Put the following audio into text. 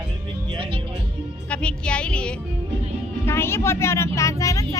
พริกเกียร์อีหลีเว้ย กับพริกเกียร์อีหลี กะให้อีพดไปเอาน้ำตาลใส่มันใส